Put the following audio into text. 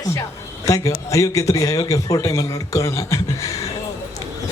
Thank you. Ayogya 3, Ayogya 4 ಟೈಮಲ್ಲಿ ನೋಡ್ಕೊಳ್ಳೋಣ.